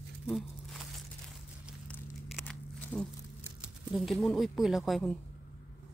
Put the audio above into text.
ดึงจนมุ่นอุ้ยปุ้ยแล้วคอยคุณ